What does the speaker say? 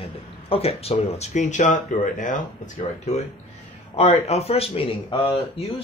Okay, somebody wants a screenshot. Do it right now. Let's get right to it. All right, our first meaning. Use.